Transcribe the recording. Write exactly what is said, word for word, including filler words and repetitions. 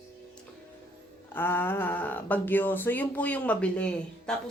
ah, bagyo. So, yun po yung mabili. Tapos,